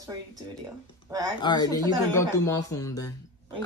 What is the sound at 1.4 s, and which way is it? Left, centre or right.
Speech, centre.